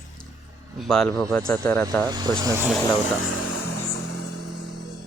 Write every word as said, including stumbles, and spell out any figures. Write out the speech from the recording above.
बालभोगाचा तर आता प्रश्नच मिटला होता.